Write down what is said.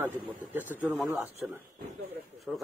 ঠিক মতো, টেস্টের জন্য মানুষ আসছে না। সরকার।